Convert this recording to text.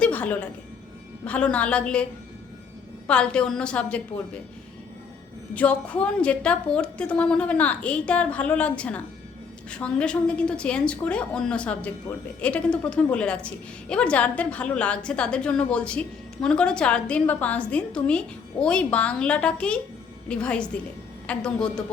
ভালো লাগে, ভালো না লাগলে পাল্টে অন্য সাবজেক্ট পড়বে। যখন যেটা পড়তে তোমার মনে হবে না এইটা আর ভালো লাগছে না, সঙ্গে সঙ্গে কিন্তু চেঞ্জ করে অন্য সাবজেক্ট পড়বে। এটা কিন্তু প্রথমে বলে রাখছি। এবার যাদের ভালো লাগছে তাদের জন্য বলছি, মনে করো 4 দিন বা 5 দিন তুমি ওই বাংলাটাকেই রিভাইজ দিলে, একদম গদ্য।